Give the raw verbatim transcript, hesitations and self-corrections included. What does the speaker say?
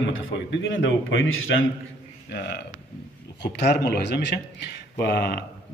متفاوت. ببینید، در پایینش رنگ خوبتر ملاحظه می‌شه و.